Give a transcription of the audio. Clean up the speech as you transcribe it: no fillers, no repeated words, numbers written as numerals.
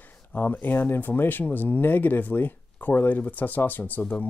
And inflammation was negatively correlated with testosterone. So the